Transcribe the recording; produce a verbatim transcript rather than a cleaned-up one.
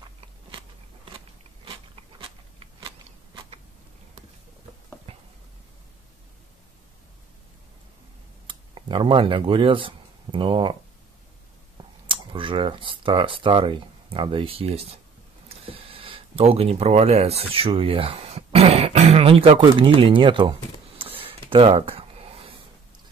Нормальный огурец, но уже ста- старый, надо их есть. Долго не проваляется, чую я. Но никакой гнили нету. Так.